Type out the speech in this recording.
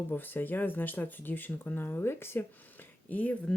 Я знайшла цю дівчинку на OLX, і в